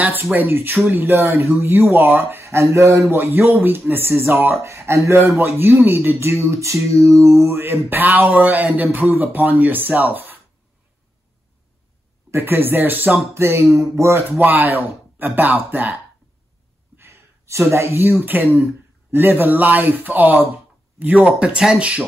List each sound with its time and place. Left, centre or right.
0.0 s speech: right
1.1 s speech: right
2.4 s speech: right
3.2 s speech: right
7.4 s speech: right
12.3 s speech: right
13.3 s speech: right
14.3 s speech: right
16.9 s a sound: right
18.0 s speech: right